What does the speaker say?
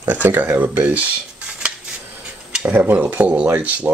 I think I have a base. I have one of the Polar Lights